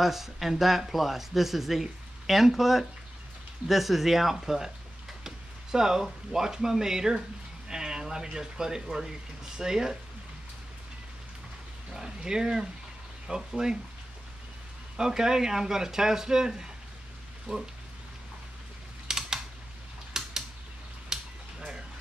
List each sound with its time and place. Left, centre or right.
0.0 s speech: centre
11.9 s speech: centre
15.0 s speech: centre
19.0 s typing: centre
20.1 s mechanisms: centre
21.1 s a sound: centre